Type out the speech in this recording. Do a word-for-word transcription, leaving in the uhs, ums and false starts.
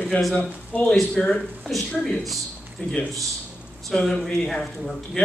Because the Holy Spirit distributes the gifts so that we have to work together.